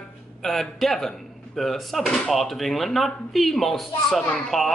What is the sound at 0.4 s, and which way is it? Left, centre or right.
Speech, centre.